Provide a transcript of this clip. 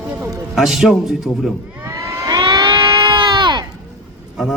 아시죠? 홈스위트 후렴. 안.